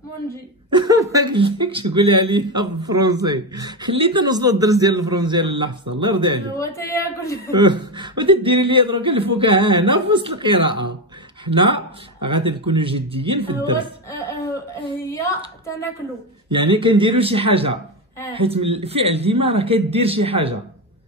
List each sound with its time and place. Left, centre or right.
0.7 s speech: centre
6.5 s a woman's voice: centre
7.5 s speech: centre
14.7 s a woman's voice: centre
16.4 s speech: centre